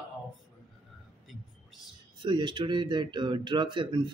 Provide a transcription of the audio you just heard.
Of thing force. So yesterday that drugs have been.